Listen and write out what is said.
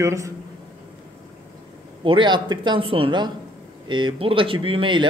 Oraya attıktan sonra buradaki büyüme ile